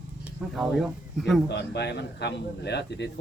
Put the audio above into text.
มันเข้าอยู่ เฮ็ดตอนบ่ายมันค่ำแล้วสิได้